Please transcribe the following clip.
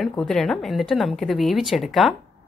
കുതിരണം. എന്നിട്ട് നമുക്കിത് വേവിച്ചെടുക്കാം.